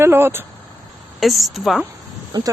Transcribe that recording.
Reload S2. Und